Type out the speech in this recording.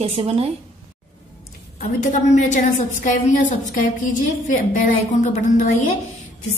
कैसे बनाएं। अभी तक आपने मेरा चैनल सब्सक्राइब नहीं किया, सब्सक्राइब कीजिए, फिर बेल आइकन का बटन दबाइए।